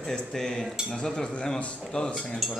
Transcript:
Nosotros tenemos todos en el corazón.